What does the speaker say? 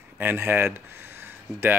and head that.